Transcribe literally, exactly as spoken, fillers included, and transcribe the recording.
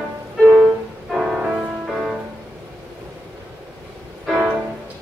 (no speech)